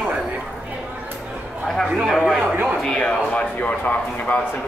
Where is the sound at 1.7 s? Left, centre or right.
Centre.